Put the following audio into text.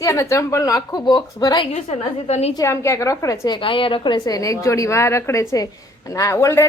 અત્યારના ચંપલનું આખું બોક્સ ભરાઈ ગયું છે ને હજી તો નીચે આમ ક્યાંક રખડે છે, એક અહીંયા રખડે છે ને એક જોડી વા રખડે છે. અને આ ઓલરેડી.